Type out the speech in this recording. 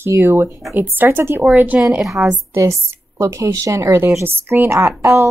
Q. It starts at the origin. It has this location, or there's a screen at L.